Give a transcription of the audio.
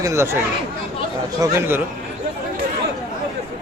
কিন্তু দর্শক শৌখিন গরু।